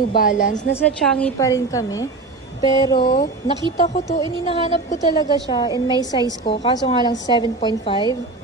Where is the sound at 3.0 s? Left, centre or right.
Left.